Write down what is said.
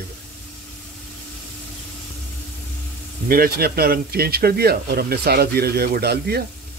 मिर्च ने अपना रंग चेंज कर दिया और हमने सारा ज़ीरा जो है वो डाल दिया।